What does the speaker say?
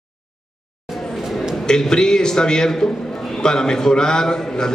El PRI está abierto para mejorar las